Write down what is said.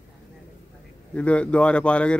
ഇത് ദ്വാരപാലകർ.